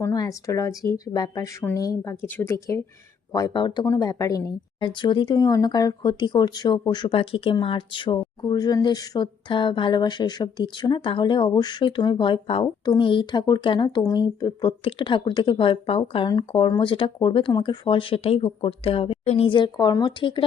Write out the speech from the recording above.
কোনো অ্যাস্ট্রোলজির ব্যাপার শুনে বা কিছু দেখে ভয় পাওয়ার তো কোনো ব্যাপারই নেই। আর যদি তুমি অন্য কারোর ক্ষতি করছো, পশু পাখিকে মারছো, গুরুজনদের শ্রদ্ধা ভালোবাসা এসব দিচ্ছ না, তাহলে অবশ্যই তুমি ভয় পাও। তুমি এই ঠাকুর কেন, তুমি প্রত্যেকটা ঠাকুর দেখে ভয় পাও, কারণ কর্ম যেটা করবে তোমাকে ফল সেটাই ভোগ করতে হবে। তো নিজের কর্ম ঠিক।